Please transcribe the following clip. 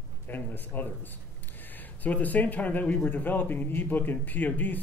endless others. So at the same time that we were developing an ebook and POD